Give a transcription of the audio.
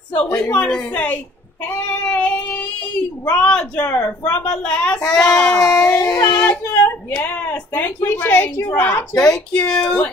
So we want to say, hey, Roger from Alaska. Hey, Roger. Yes, thank you, Appreciate you watching. Thank you. Well,